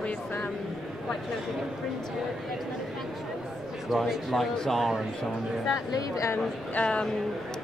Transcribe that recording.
With quite closely with printer head manufacturers. Right, like Xaar and so on. Yeah. Exactly, and.